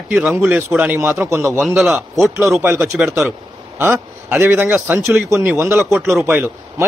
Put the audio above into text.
రంగులు వేసుకోవడానికి మాత్రం కొంత వందల కోట్ల రూపాయలు ఖర్చు పెడతారు. అదేవిధంగా సంచులకి కొన్ని వందల కోట్ల రూపాయలు.